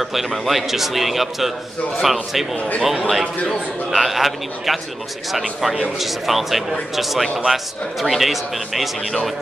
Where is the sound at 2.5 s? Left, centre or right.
Left.